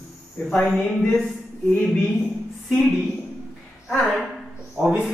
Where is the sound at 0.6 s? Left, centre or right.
Centre.